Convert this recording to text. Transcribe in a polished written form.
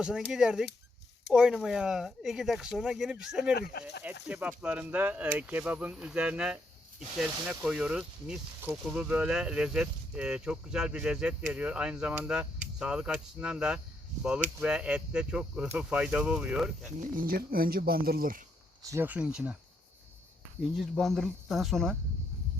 Sonra giderdik oynamaya. 2 dakika sonra yine pislenirdik. Et kebaplarında kebabın üzerine içerisine koyuyoruz. Mis kokulu böyle lezzet, çok güzel bir lezzet veriyor. Aynı zamanda sağlık açısından da balık ve et de çok faydalı oluyor. Şimdi incir önce bandırılır sıcak suyun içine. İncir bandırıldıktan sonra.